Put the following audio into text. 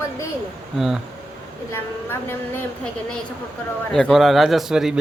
દે ને. એટલે આમ આપણે એમને એમ થાય કે નહીં, સપોર્ટ કરવા વાળા. એક ઓલા રાજેશ્વરી.